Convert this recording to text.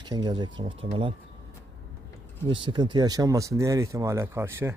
Erken gelecektir muhtemelen. Bir sıkıntı yaşanmasın diye her ihtimale karşı.